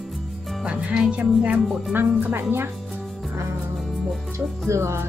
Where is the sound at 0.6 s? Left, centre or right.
Right.